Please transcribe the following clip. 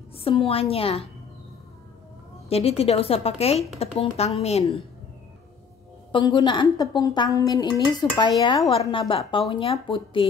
Semuanya. Jadi tidak usah pakai tepung tangmin. Penggunaan tepung tangmin ini supaya warna bakpaunya putih.